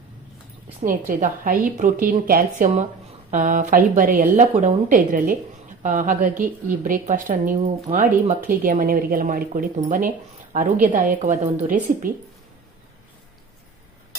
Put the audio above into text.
ಸ್ನೇಹಿತರೆ, ಇದು high protein, calcium, fibre ಎಲ್ಲ ಕೂಡ ಉಂಟು ಇದರಲ್ಲಿ. ಹಾಗಾಗಿ ಈ ಬ್ರೇಕ್ಫಾಸ್ಟನ್ನು ನೀವು ಮಾಡಿ ಮಕ್ಕಳಿಗೆ, ಮನೆಯವರಿಗೆಲ್ಲ ಮಾಡಿಕೊಡಿ. ತುಂಬಾ ಆರೋಗ್ಯದಾಯಕವಾದ ಒಂದು ರೆಸಿಪಿ.